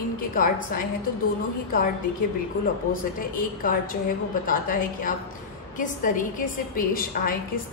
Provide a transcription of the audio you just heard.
के कार्ड्स आए हैं तो दोनों ही कार्ड देखिए बिल्कुल अपोजिट है। एक कार्ड जो है वो बताता है कि आप किस तरीके से पेश आए, किस